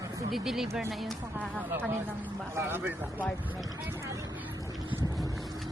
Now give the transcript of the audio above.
Kasi di-deliver na yun sa kanilang bahay, apartment.